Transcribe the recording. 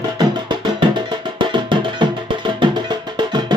(no speech)